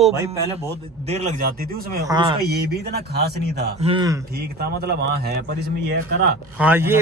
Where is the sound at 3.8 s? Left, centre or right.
Centre.